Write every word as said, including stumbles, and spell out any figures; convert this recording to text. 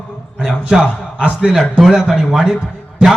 आणि आमच्या असलेल्या डोळ्यात आणि वाणीत त्या.